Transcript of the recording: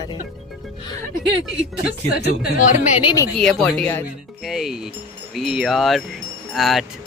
और मैंने नहीं की है पॉटी आज। Okay, we are at